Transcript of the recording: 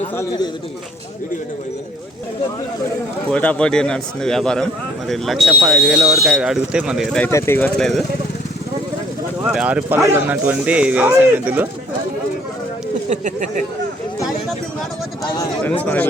పోటాపోటీ నడుస్తుంది వ్యాపారం. మరి 1,15,000 వరకు అడిగితే మరి రైతు అయితే ఇవ్వట్లేదు. మరి ఆరు పళ్ళలో ఉన్నటువంటి వ్యవసాయ ఎద్దులు ఫ్రెండ్స్. మరి.